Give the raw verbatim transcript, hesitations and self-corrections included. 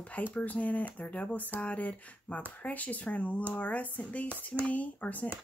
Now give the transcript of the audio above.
Papers in it. They're double-sided. My precious friend Laura sent these to me, or sent